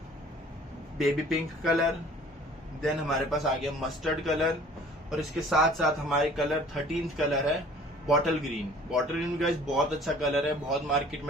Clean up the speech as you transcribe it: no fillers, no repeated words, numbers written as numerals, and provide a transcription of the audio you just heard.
Baby pink colour, then हमारे पास आ गया mustard colour, और इसके साथ साथ हमारे colour 13th colour है bottle green. Bottle green guys बहुत अच्छा कलर है, बहुत मार्केट में।